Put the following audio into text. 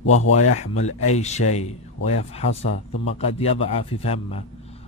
وهو يحمل أي شيء ويفحصه، ثم قد يضعه في فمه.